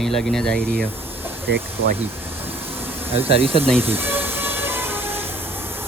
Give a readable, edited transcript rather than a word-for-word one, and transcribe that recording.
અહીં લગીને જ આવી રહી ચેક તો અહીં હવે સર્વિસ જ નહીં થઈ.